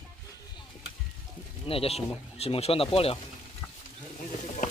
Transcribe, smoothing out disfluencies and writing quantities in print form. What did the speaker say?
Này cho sử dụng xuân là bao nhiêu?